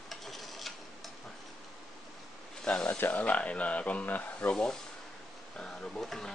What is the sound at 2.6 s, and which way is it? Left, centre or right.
Speech, centre.